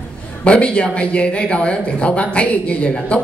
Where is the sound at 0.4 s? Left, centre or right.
Centre.